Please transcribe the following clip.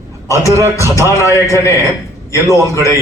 ಅದರ ಕಥಾನಾಯಕನೇ ಎಲ್ಲೋ ಒಂದ್ ಕಡೆ.